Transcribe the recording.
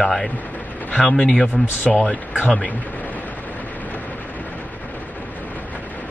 Died. How many of them saw it coming?